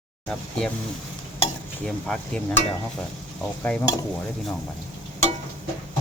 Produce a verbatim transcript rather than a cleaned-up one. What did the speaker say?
ครับเตรียม เตรียมผักเตรียมหยังแล้วเราก็เอาไก่มาคั่วเลยพี่น้องบัดนี้